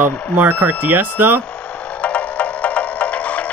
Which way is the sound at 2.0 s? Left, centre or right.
Left.